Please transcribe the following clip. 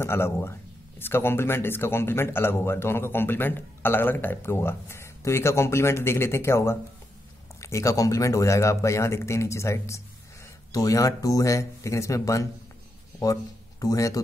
अलग होगा, इसका कॉम्प्लीमेंट इसका कॉम्प्लीमेंट अलग होगा, दोनों का कॉम्प्लीमेंट अलग अलग टाइप के होगा। तो ए का कॉम्प्लीमेंट देख लेते हैं क्या होगा। ए का कॉम्प्लीमेंट हो जाएगा आपका, यहाँ देखते हैं नीचे साइड, तो यहाँ 2 है लेकिन इसमें 1 और 2 है, तो।